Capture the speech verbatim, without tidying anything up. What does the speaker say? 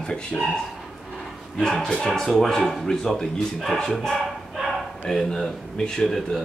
Infections, yeast infection. So once you resolve the yeast infections and uh, make sure that the